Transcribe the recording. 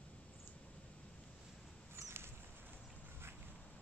(no speech)